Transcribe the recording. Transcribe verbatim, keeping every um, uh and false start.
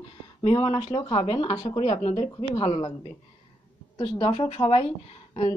মেহমান আসলেও খাবেন, আশা করি আপনাদের খুবই ভালো লাগবে। তো দর্শক সবাই।